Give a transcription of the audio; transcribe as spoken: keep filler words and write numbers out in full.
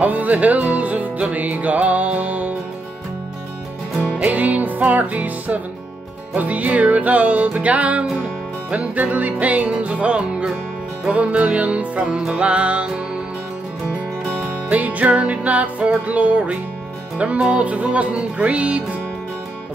Of the hills of Donegal. eighteen forty-seven was the year it all began, when deadly pains of hunger drove a million from the land. They journeyed not for glory, their motive wasn't greed.